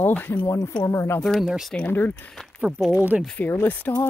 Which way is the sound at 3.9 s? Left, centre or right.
Left.